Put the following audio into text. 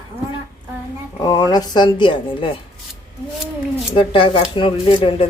ഓണസദ്യയാണ് അല്ലേ? ഇതിട്ടാ കഷ്ണം ഉള്ളി ഇടേണ്ടത്.